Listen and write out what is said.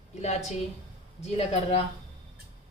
ఇలాచి, జీలకర్ర.